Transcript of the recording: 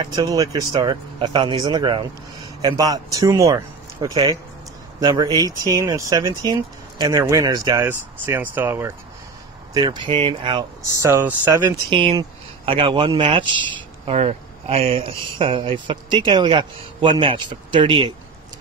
To the liquor store. I found these on the ground and bought two more, okay? Number 18 and 17, and they're winners, guys. See, I'm still at work. They're paying out. So 17, I got one match, or I think I only got one match for 38.